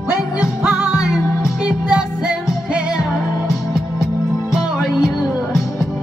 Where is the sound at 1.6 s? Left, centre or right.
Centre.